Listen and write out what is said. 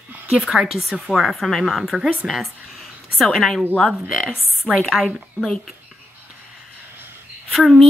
Gift card to Sephora from my mom for Christmas. So, and I love this. Like, for me,